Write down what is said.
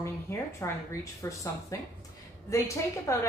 Here, trying to reach for something. They take about